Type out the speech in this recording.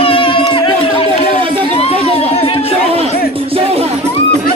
Show her, show her.